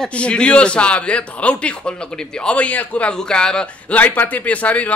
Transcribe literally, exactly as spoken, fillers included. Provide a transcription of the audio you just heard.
सिडिओ साहबले धरौटी खोल्नको निम्ति अब यहाँ कुरा लुकाएर लाइपाते पेसारी।